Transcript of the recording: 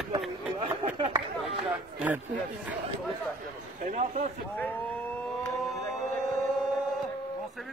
Evet. Penaltı.